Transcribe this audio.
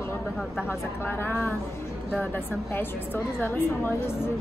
Falou da Rosa Clará, da St. Patrick's, todas elas são lojas